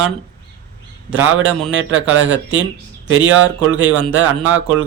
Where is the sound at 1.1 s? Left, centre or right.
Right.